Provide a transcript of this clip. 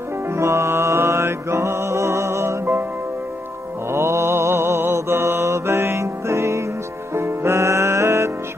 My God. All the vain things that